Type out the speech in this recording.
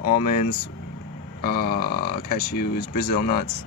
Almonds, cashews, Brazil nuts.